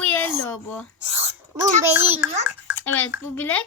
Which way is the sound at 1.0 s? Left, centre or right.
Centre.